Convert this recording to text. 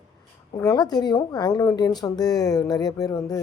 உங்களுக்கு நல்லா தெரியும், ஆங்கிலோ இண்டியன்ஸ் வந்து நிறைய பேர் வந்து.